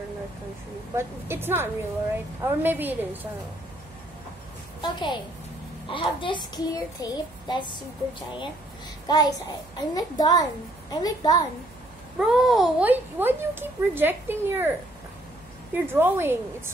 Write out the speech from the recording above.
In our country, but it's not real, alright? Or maybe it is. I don't know. Okay, I have this clear tape that's super giant. Guys, I'm like done. I'm like done. Bro, why do you keep rejecting your drawing? It's